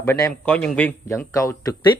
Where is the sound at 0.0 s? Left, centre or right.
Centre.